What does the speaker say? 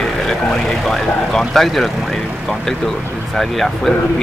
El contacto de salir afuera.